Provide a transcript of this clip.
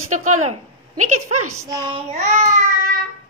To color. Make it fast. There you are.